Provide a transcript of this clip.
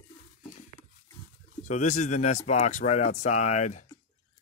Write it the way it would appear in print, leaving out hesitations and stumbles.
So this is the nest box right outside.